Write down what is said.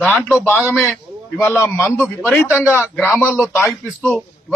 దాంట్లో భాగమే ఇవాళ మందు విపరీతంగా గ్రామాల్లో తాగిపిస్తూ.